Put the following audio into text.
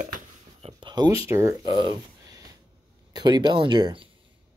A poster of Cody Bellinger.